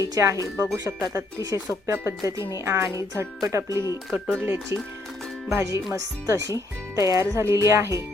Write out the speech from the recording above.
आहे. बघू शकतात, अतिशय सोप्या पद्धतीने आणि झटपट आपली ही कटोरल्याची भाजी मस्त अशी तयार झालेली आहे.